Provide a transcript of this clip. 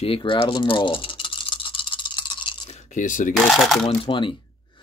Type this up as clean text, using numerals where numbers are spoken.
Shake, rattle, and roll. Okay, so to get us up to 120.